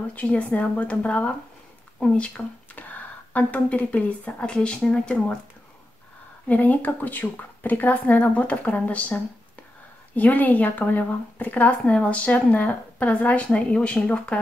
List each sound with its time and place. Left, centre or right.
0.1 s speech: centre
6.4 s speech: centre